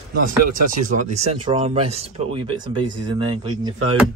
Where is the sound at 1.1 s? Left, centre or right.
Right.